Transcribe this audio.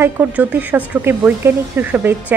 High court জ্যোতিষশাস্ত্রকে বৈজ্ঞানিক হিসেবে।